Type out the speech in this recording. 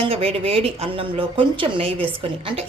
వేడి వేడి అన్నంలో కొంచెం నెయ్యి వేసుకొని, అంటే